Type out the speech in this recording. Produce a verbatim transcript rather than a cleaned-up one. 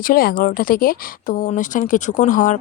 ছিল এগারোটা থেকে। তো অনুষ্ঠান কিছুক্ষণ হওয়ার।